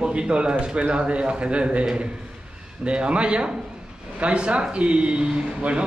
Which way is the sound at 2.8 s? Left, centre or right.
Right.